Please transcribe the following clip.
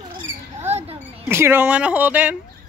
You don't want to hold him?